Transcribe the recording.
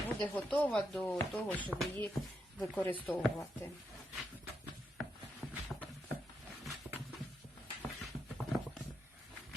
Буде готова до того, щоб її використовувати.